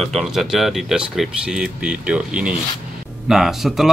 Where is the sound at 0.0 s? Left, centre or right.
Centre.